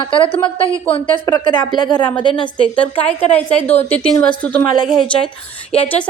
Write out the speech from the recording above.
नकारात्मकता ही कोणत्याच प्रकारे आपल्या घरामध्ये नसते. तर काय करायचं आहे, 2 ते 3 वस्तू तुम्हाला घ्यायच्या आहेत. याच्या.